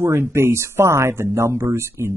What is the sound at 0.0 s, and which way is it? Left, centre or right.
Speech, right.